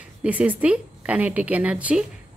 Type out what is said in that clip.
This is the kinetic energy.